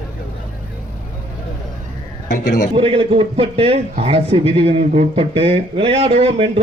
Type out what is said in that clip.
முறைகளுக்கு உட்பட்டு அரசு விதிகளுக்கு உட்பட்டு விளையாடுவோம் என்று.